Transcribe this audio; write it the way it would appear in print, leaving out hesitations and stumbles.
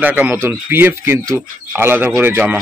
টাকা মতন পিএফ কিন্তু আলাদা করে জমা।